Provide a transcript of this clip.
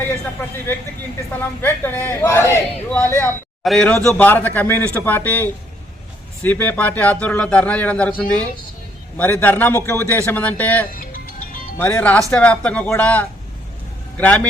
చేసిన ప్రతి వ్యక్తికి ఇంటి స్థలం వెంటనే ఇవ్వాలి. మరి ఈరోజు భారత communist party CPI party ఆధ్వర్యంలో ధర్నా చేయడం జరుగుతుంది. మరి ధర్నా ముఖ్య ఉద్దేశం ఏంటంటే, మరి రాష్ట్ర వ్యాప్తంగా కూడా గ్రామీణ